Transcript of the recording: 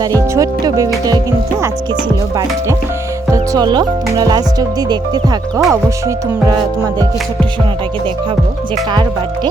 আর এই ছোট্ট বেবিটার কিন্তু আজকে ছিল বার্থডে। তো চলো তোমরা লাস্ট অবধি দেখতে থাকো, অবশ্যই তোমাদেরকে ছোট্ট সোনাটাকে দেখাবো যে কার বার্থডে।